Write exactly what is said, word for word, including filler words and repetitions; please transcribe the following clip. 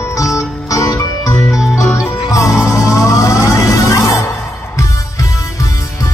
(no speech)